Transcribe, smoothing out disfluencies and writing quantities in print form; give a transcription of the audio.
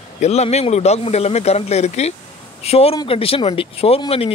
எல்லாமே உங்களுக்கு டாக்குமெண்ட் எல்லாமே கரண்ட்டில் இருக்குது. ஷோரூம் கண்டிஷன் வண்டி. ஷோரூமில் நீங்கள்.